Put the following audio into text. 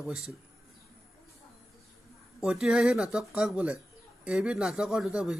কৈছিল। ঐতিহাসিক নাটক কাক বোলে? এইবিধ নাটকৰ দুটা।